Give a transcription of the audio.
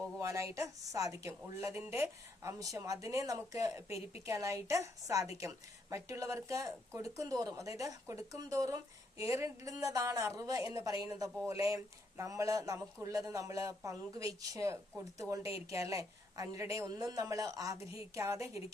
പോകുവാനായിട്ട് സാധിക്കും. ഉള്ളതിന്റെ അംശം അതിനെ നമുക്ക് പെരുപ്പിക്കാനായിട്ട് സാധിക്കും. മറ്റുള്ളവർക്ക് കൊടുക്കും തോറും, അതായത് കൊടുക്കും തോറും ഏറിടുന്നതാണ് അറിവ് എന്ന് പറയുന്നത് പോലെ നമ്മൾ നമുക്കുള്ളത് നമ്മൾ പങ്കുവെച്ച് കൊടുത്തുകൊണ്ടേയിരിക്കുക അല്ലെ. അന്യരുടെ ഒന്നും നമ്മൾ ആഗ്രഹിക്കാതെ ഇരിക്കുക.